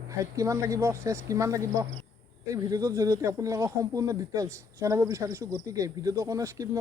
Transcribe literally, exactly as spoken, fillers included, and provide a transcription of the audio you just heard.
Height কিমান লাগিব, চেষ্ট কিমান লাগিব, এই ভিডিঅ'টোৰ জৰিয়তে আপোনালোকক সম্পূৰ্ণ ডিটেইলছ জনাব বিচাৰিছোঁ। গতিকে ভিডিঅ'টো কোনো স্কিপ।